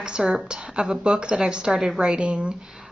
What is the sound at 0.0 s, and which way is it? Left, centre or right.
A woman's voice, right.